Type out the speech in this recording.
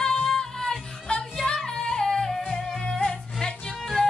Of yes, and you.